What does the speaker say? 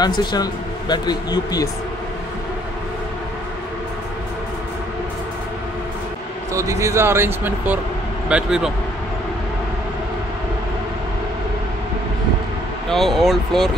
Transitional battery UPS. So this is the arrangement for battery room. Now all floor